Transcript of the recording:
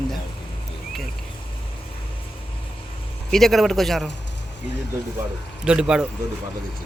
Okay okay. ఇది ఎక్కడ పట్టుకొచ్చినారు? ఇది దొడ్డిపాడు. దొడ్డిపాడు. దొడ్డిపాడు తెచ్చి.